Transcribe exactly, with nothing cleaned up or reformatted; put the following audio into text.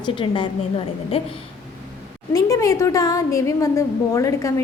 ച്ചിട്ടുണ്ടായിരുന്നേന്ന് പറയുന്നുണ്ട്. നിന്റെ മേത്തോട്ട് ആ നെവിൻ വന്ന് ബോൾ എടുക്കാൻ വേണ്ടി.